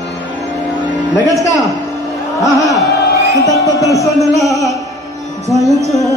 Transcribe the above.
लगेच का? हा हा, दत्त दर्शनाला जायचं.